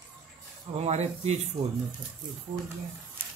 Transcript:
अब हमारे पेज 4 में, पेज 4 में।